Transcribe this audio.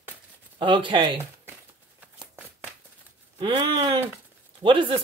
Okay. What is this